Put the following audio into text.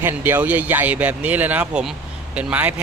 ผ่นเดียวใหญ่ ๆ แบบนี้เลยนะครับผมเป็นไม้แผ่น